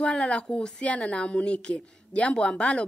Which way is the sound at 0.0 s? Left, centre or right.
Left.